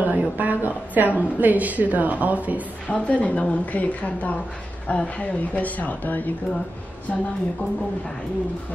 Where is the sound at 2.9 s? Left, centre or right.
Left.